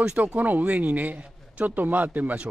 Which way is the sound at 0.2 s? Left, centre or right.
Right.